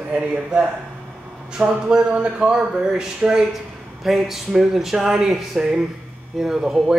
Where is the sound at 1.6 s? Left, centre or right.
Right.